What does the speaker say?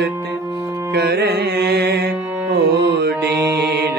करे ओडी।